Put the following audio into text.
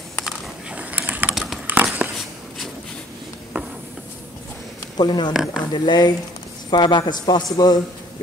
Pulling on the leg as far back as possible.